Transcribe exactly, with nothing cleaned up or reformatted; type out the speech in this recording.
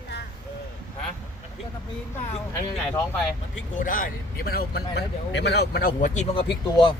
ฮะ จะปีนเปล่า ให้หงายท้องไป มันพลิกตัวได้ เดี๋ยวมันเอามันมันเดี๋ยวมันเอามันเอาหัวจิ้มมันก็พลิกตัว